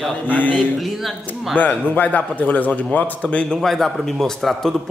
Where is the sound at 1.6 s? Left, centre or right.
Left.